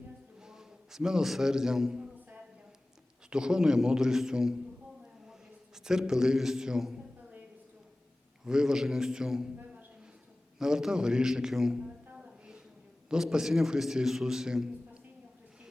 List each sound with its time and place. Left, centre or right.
0.3 s a man's voice: centre
3.2 s a man's voice: centre
8.4 s a man's voice: centre
10.6 s a man's voice: centre
12.1 s a sound: centre
13.1 s a man's voice: centre